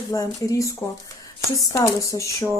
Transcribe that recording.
Проблем і різко щось сталося, що.